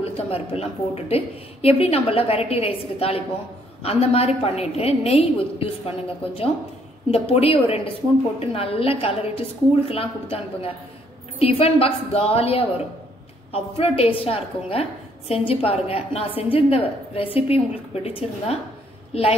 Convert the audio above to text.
உளுத்தம் பருப்பெல்லாம் போட்டுட்டு எப்படி நம்மளாம் வெரைட்டி ரைஸுக்கு தாளிப்போம் அந்த மாதிரி பண்ணிவிட்டு நெய் யூஸ் பண்ணுங்கள் கொஞ்சம். இந்த பொடியை ஒரு 2 ஸ்பூன் போட்டு நல்லா கலரிட்டு ஸ்கூலுக்கெல்லாம் கொடுத்து அனுப்புங்க. டிஃபன் பாக்ஸ் காலியாக வரும், அவ்வளோ டேஸ்ட்டாக இருக்குங்க. செஞ்சு பாருங்கள். நான் செஞ்சிருந்த ரெசிபி உங்களுக்கு பிடிச்சிருந்தா லைக்.